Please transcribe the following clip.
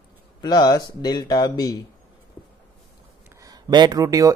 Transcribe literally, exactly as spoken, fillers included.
plus delta B. બે ત્રુટીઓ.